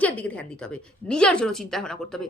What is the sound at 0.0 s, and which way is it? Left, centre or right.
A woman's voice, centre.